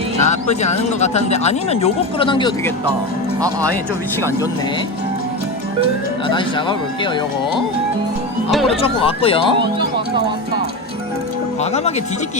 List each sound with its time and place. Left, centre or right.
0.2 s speech: centre
4.2 s speech: centre
6.2 s speech: centre
8.4 s speech: centre
8.8 s speech: centre
11.6 s speech: centre